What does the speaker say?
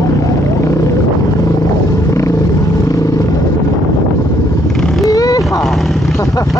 Yeehaw!